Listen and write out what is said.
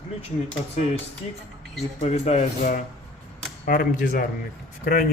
Включений оцей ось стік відповідає за arm disarm. В крайній